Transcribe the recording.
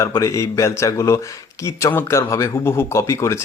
তারপরে এই বেলচাগুলো কি চমৎকারভাবে হুবহু কপি করেছে।